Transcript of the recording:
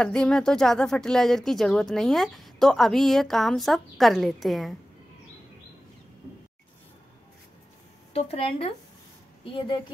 सर्दी में तो ज़्यादा फर्टिलाइज़र की ज़रूरत नहीं है, तो अभी ये काम सब कर लेते हैं। तो फ्रेंड ये देखिए।